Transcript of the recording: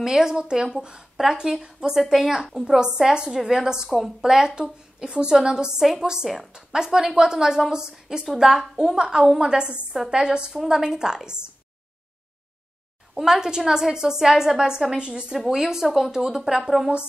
Mesmo tempo para que você tenha um processo de vendas completo e funcionando 100%. Mas por enquanto nós vamos estudar uma a uma dessas estratégias fundamentais. O marketing nas redes sociais é basicamente distribuir o seu conteúdo para promoção.